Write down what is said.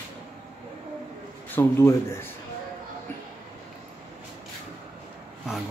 São duas dessas.